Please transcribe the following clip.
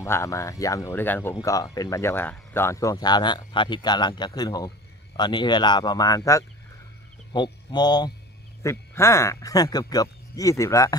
พามายามหนูด้วยกันผมก็เป็นบรรยากาศตอนช่วงเช้านะพระอาทิตย์กำลังจะขึ้นผมตอนนี้เวลาประมาณสัก 6:15 เกือบ20แล้ว